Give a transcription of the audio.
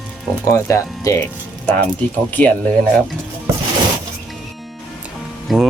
ผมก็จะแจกตามที่เขาเขียนเลยนะครับ